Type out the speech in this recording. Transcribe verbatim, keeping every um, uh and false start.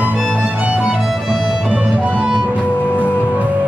(no speech)